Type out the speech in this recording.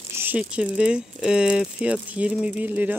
Şu şekilde fiyat 21 lira.